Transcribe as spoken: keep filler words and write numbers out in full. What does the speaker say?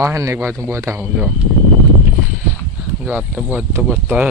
હા ને એક બાજુ બધા હું જો જો આ તો બધો બધો.